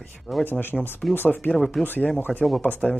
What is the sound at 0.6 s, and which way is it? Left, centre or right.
Speech, left.